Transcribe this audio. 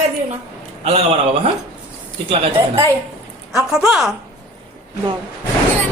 দিও না। আর লাগাবা না বাবা, হ্যাঁ, ঠিক লাগাইতে হবে না। এই, আর খাবা? বল।